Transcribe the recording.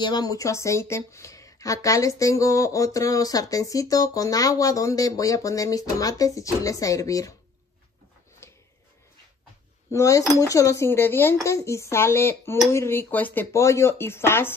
Lleva mucho aceite. Acá les tengo otro sartencito con agua donde voy a poner mis tomates y chiles a hervir. No es mucho los ingredientes y sale muy rico este pollo y fácil.